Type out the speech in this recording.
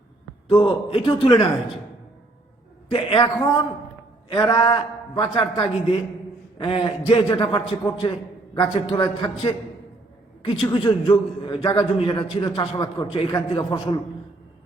তো এটাও তুলে নেওয়া হয়েছে। তো এখন এরা বাঁচার তাগিদে যে যেটা পারছে করছে, গাছের তলায় থাকছে, কিছু কিছু জায়গা জমি যেটা ছিল চাষাবাদ করছে, এখান থেকে ফসল।